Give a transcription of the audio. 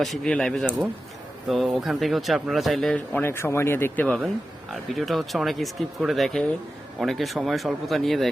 শীঘ্রই লাইভে যাব, তো ওখান থেকে হচ্ছে আপনারা চাইলে অনেক সময় নিয়ে দেখতে পাবেন। আর ভিডিওটা হচ্ছে অনেকে স্কিপ করে দেখে, অনেকে সময় স্বল্পতা নিয়ে দেখে।